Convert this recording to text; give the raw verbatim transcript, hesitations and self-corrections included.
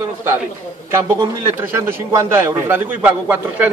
Sono stati. Campo con milletrecentocinquanta euro, tra di cui pago quattrocento.